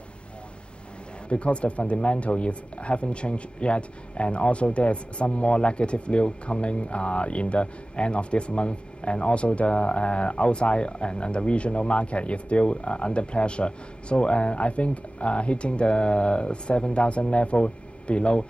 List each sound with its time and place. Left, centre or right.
1.3 s speech: left